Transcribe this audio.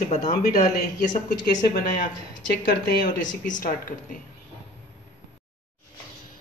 बादाम भी डालें। ये सब कुछ कैसे बनाए आप चेक करते हैं और रेसिपी स्टार्ट करते हैं।